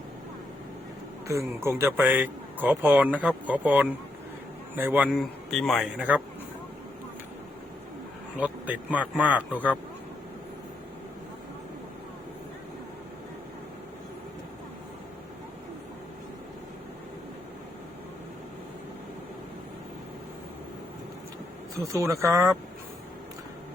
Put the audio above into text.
ซึ่งคงจะไปขอพรนะครับ ขอพร ในวันปีใหม่นะครับ รถติดมากๆดูครับ สู้ๆนะครับ